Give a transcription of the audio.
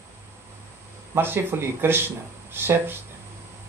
Mercifully, Krishna saves them.